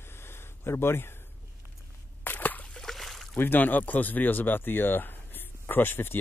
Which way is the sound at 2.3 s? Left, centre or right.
Left.